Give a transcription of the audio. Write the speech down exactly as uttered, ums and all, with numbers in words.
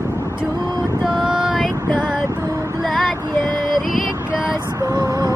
Dutoy taduglad yeri kasko.